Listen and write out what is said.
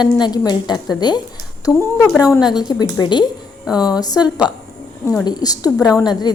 ಚೆನ್ನಾಗಿ ಮೆಲ್ಟ್ ಆಗ್ತದೆ. ತುಂಬ ಬ್ರೌನ್ ಆಗಲಿಕ್ಕೆ ಬಿಡಬೇಡಿ, ಸ್ವಲ್ಪ ನೋಡಿ ಇಷ್ಟು ಬ್ರೌನ್ ಆದರೆ.